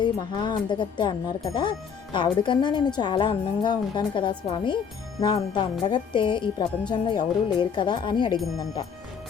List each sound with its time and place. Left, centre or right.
0.0 s a woman's voice: centre